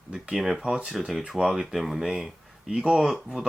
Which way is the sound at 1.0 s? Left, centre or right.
Centre.